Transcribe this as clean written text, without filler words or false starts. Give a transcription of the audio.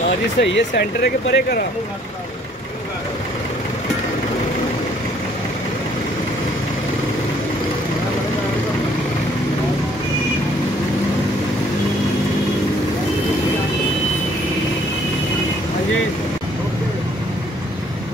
ہاں جی، صحیح اے، سینٹر اے کہ پرے کراں؟ ہاں جی۔